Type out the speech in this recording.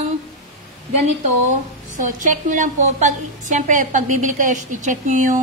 Ganito. So, check nyo lang po. Siyempre, pag bibili kayo, i-check nyo yung